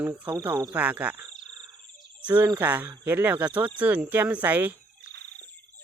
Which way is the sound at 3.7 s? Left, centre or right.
Right.